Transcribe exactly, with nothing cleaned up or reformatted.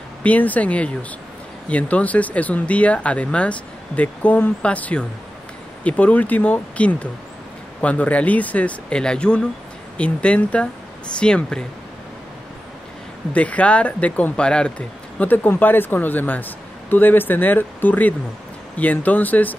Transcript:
Piensa en ellos. Y entonces es un día además de compasión. Y por último, quinto, cuando realices el ayuno, intenta siempre dejar de compararte. No te compares con los demás. Tú debes tener tu ritmo. Y entonces